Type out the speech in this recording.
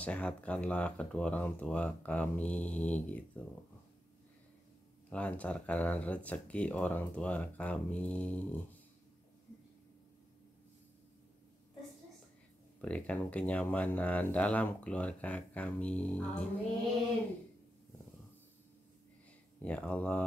Sehatkanlah kedua orang tua kami gitu. Lancarkan rezeki orang tua kami. Terus. Berikan kenyamanan dalam keluarga kami. Amin. Ya Allah.